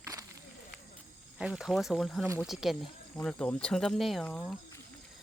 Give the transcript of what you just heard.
아이고, 더워서 오늘 더는 못 찍겠네. 오늘 또 엄청 덥네요.